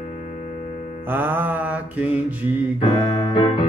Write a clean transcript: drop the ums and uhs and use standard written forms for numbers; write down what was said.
Há quem diga.